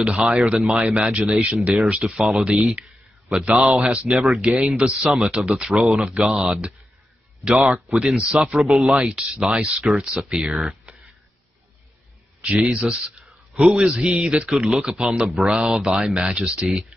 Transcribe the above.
Higher than my imagination dares to follow thee, but thou hast never gained the summit of the throne of God. Dark with insufferable light thy skirts appear. Jesus, who is he that could look upon the brow of thy majesty,